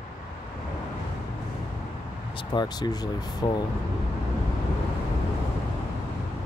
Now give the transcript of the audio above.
This park's usually full.